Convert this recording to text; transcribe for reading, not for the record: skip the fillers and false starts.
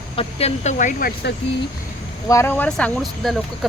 अत्यंत वाईट वाटतं की वारंवार सांगून सुद्धा लोक.